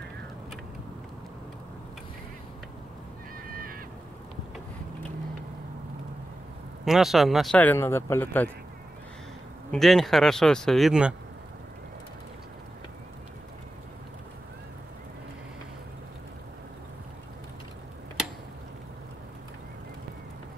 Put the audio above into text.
На шаре надо полетать. День хорошо, все видно.